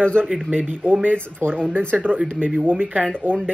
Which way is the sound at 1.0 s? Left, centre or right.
Right.